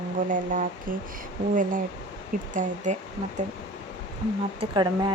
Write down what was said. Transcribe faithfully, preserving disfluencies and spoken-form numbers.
ರಂಗೋಲಿ ಎಲ್ಲ ಹಾಕಿ ಹೂವೆಲ್ಲ ಇಡ್ತಾಯಿದ್ದೆ. ಮತ್ತು ಮತ್ತೆ ಕಡಿಮೆ.